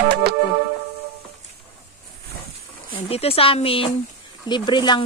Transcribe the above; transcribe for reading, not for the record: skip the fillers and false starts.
Buko. Yan, dito sa amin, libre lang.